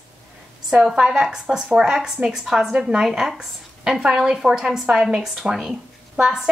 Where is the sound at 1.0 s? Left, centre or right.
Centre.